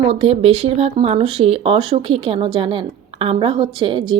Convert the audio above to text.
মধ্যে বেশিরভাগ মানুষই অসুখী কেন জানেন? আমরা হচ্ছে।